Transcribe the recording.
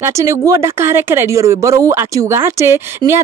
Atĩ nĩguo ndakarekererio rwĩmbo rũu, akiuga atĩ nĩ.